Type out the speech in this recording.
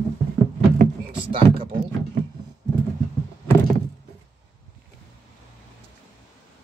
Stackable.